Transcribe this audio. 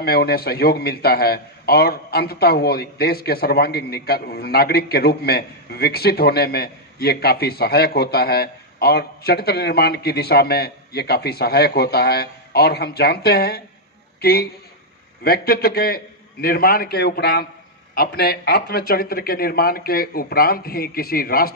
में उन्हें सहयोग मिलता है और अंततः वो देश के सर्वांगीण नागरिक के रूप में विकसित होने में ये काफ़ी सहायक होता है और चरित्र निर्माण की दिशा में ये काफ़ी सहायक होता है। और हम जानते हैं कि व्यक्तित्व के निर्माण के उपरांत, अपने आत्मचरित्र के निर्माण के उपरांत ही किसी राष्ट्र।